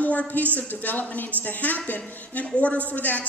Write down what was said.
More piece of development needs to happen in order for that.